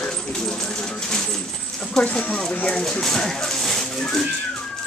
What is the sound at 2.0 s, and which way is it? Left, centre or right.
Speech, left.